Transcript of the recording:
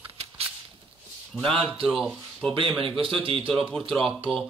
Un altro problema di questo titolo purtroppo.